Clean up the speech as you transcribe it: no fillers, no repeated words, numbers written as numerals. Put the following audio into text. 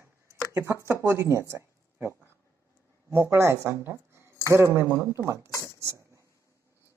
हे फक्त पुदिन्याचं आहे. हो का, मोकळा आहे चांगला, गरम आहे म्हणून तुम्हाला तसं दिसायला.